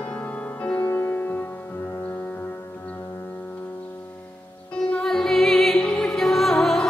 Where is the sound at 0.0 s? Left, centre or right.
Centre.